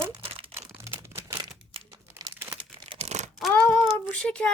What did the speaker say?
Aa, bu şeker.